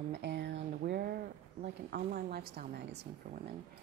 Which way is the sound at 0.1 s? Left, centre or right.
Right.